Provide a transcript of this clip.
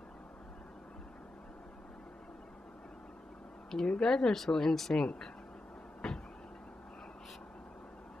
You guys are so in sync.